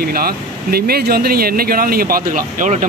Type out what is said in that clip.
இந்த இமேஜ் வந்து நீங்கள் என்றைக்கு வேணாலும் நீங்கள் பார்த்துக்கலாம். எவ்வளோ.